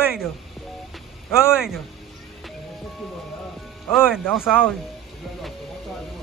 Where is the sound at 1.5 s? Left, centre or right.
Centre.